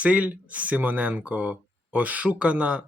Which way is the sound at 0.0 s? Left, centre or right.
Right.